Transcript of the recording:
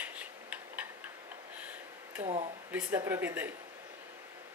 Então, ó, vê se dá pra ver daí.